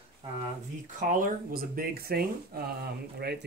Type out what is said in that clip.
The collar was a big thing, right?